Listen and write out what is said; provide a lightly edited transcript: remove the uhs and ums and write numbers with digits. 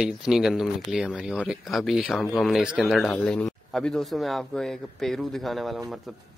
इतनी गंदम निकली है हमारी और अभी शाम को हमने इसके अंदर डाल देनी। अभी दोस्तों मैं आपको एक पेरू दिखाने वाला हूँ, मतलब।